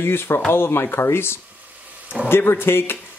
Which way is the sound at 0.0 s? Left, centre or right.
Left.